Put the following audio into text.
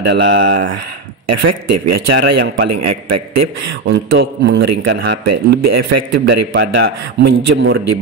Adalah efektif ya, cara yang paling efektif untuk mengeringkan HP, lebih efektif daripada menjemur di